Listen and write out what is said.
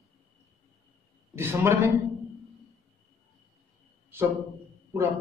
दिसंबर में सब पूरा।